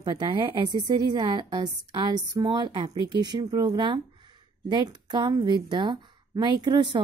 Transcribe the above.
पता है, accessories are small application program that come with the Microsoft.